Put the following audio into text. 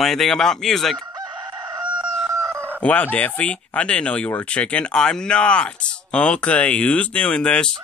Anything about music. Wow, Daffy, I didn't know you were a chicken. I'm not! Okay, who's doing this?